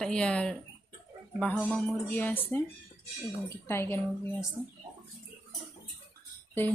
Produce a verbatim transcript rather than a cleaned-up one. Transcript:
ইয়ার বাহমা মুরগি আছে এবং কি টাইগার মুরগি আছে। তো এই।